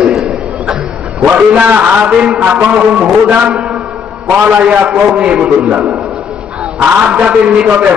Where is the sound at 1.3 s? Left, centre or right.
Right.